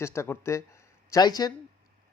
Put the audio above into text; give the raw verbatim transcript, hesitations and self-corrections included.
চেষ্টা করতে চাইছেন।